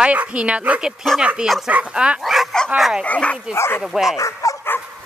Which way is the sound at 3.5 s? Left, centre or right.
Left.